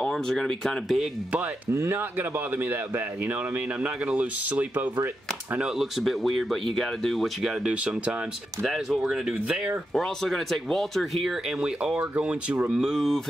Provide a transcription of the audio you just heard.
Arms are going to be kind of big, but not going to bother me that bad. You know what I mean? I'm not going to lose sleep over it. I know it looks a bit weird, but you got to do what you got to do sometimes. That is what we're going to do there. We're also going to take Walter here, and we are going to remove